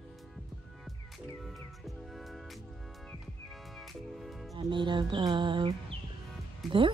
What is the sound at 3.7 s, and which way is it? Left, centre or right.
Music, centre.